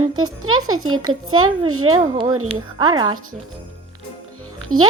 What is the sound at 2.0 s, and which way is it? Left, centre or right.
Speech, centre.